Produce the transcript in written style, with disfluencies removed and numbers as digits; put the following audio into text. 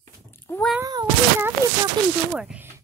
Wow, I love your broken door.